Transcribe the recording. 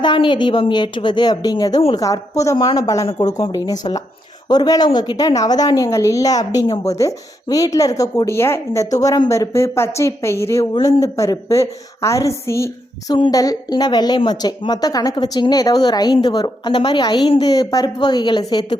நவதானிய தீபம் ஏற்றுவது அப்படிங்கிறது உங்களுக்கு அற்புதமான பலனை கொடுக்கும் அப்படின்னு சொல்லலாம். ஒருவேளை உங்ககிட்ட நவதானியங்கள் இல்லை அப்படிங்கும்போது வீட்டில் இருக்கக்கூடிய இந்த துவரம்பருப்பு, பச்சை பயிறு, உளுந்து பருப்பு, அரிசி, சுண்டல், இல்லைன்னா வெள்ளை மொச்சை, மொத்த கணக்கு வச்சிங்கன்னா ஏதாவது ஒரு 5 வரும். அந்த மாதிரி 5 பருப்பு வகைகளை சேர்த்து.